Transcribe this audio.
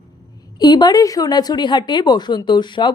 এবারে সোনাঝুরি হাটে বসন্ত উৎসব।